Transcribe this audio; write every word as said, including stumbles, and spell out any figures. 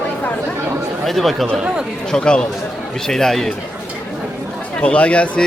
Haydi bakalım. Çok havalı. Bir şeyler yiyelim. Kolay gelsin.